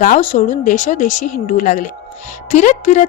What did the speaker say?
गाव सोडून देशोदेशी हिंडू लागले. फिरत फिरत.